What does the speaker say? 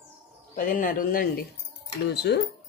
10.5 ఉందండి లూజు.